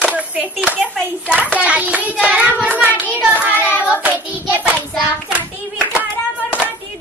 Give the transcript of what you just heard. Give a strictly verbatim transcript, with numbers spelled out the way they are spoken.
पेटी के पैसा। चाटी बिचारा मोर माटी डोहारा वो पेटी के पैसा। चाटी बिचारा मोर माटी।